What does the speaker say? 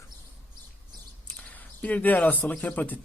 Bir diğer hastalık hepatit.